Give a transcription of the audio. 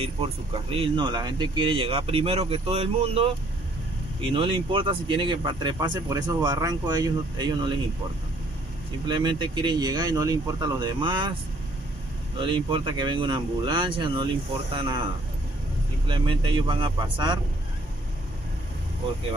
Ir por su carril. No, la gente quiere llegar primero que todo el mundo y no le importa si tiene que treparse por esos barrancos, a ellos no les importa. Simplemente quieren llegar y no le importa a los demás, no le importa que venga una ambulancia, no le importa nada. Simplemente ellos van a pasar porque